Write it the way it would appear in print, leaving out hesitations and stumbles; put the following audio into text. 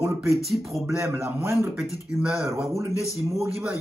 Petit problème, la moindre petite humeur, wa wul nesi mogi ba.